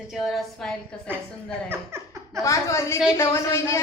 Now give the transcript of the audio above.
चेहरा स्माईल कसं आहे, सुंदर आहे. 5 वाजले की लवण वहिनी.